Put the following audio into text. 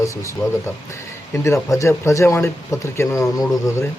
ಸುಸ್ವಾಗತ. ಇಂದಿನ ಪ್ರಜಾವಾಣಿ ಪತ್ರಿಕೆಯನ್ನು ನಾವು ನೋಡೋದಾದರೆ.